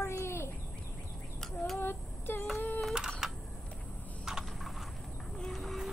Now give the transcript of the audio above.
Sorry.